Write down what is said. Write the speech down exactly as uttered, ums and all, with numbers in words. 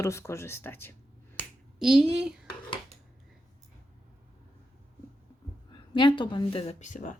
Skorzystać. I ja to będę zapisywała.